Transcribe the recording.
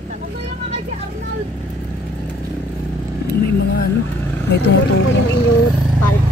May mga ano, may tumutubo. Yung inyong.